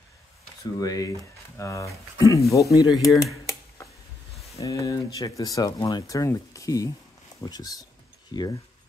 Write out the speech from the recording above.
To a voltmeter here, and check this out. When I turn the key, which is here,